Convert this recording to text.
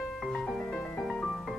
(no speech)